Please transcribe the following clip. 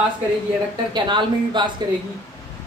पास करेगी, adductor canal में भी पास करेगी।